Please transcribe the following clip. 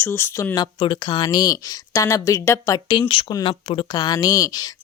చూస్తున్నప్పుడు కానీ, తన బిడ్డ పట్టించుకున్నప్పుడు కానీ.